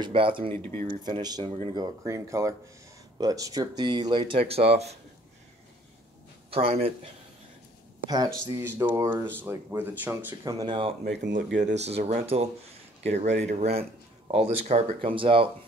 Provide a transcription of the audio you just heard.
Bathroom need to be refinished, and we're going to go a cream color. But strip the latex off, prime it, patch these doors like where the chunks are coming out, make them look good. This is a rental. Get it ready to rent. All this carpet comes out.